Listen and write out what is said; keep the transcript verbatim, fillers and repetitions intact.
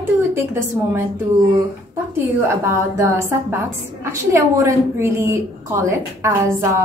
To take this moment to talk to you about the setbacks. Actually, I wouldn't really call it as uh,